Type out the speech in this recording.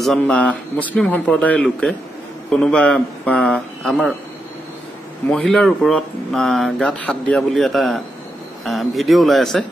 এজন মুছলিম সম্প্ৰদায়ৰ লোকে কোনোবা আমাৰ মহিলাৰ ওপৰত গাত হাত দিয়া বুলি এটা ভিডিঅ' ওলাই আছে।